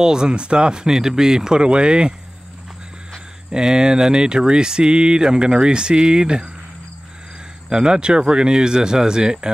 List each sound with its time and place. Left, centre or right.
0.0 s speech: centre
3.5 s speech: right
7.7 s speech: right